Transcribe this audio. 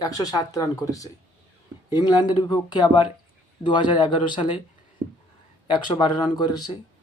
107 run করেছে। ইংল্যান্ডের বিপক্ষে আবার 2011 সালে 112 রান করেছে।